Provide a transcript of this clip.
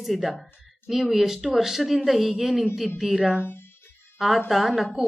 ನೀವು ಎಷ್ಟು ವರ್ಷದಿಂದ ಹೀಗೇ ನಿಂತಿದ್ದೀರಾ? ಆತ ನಕ್ಕು.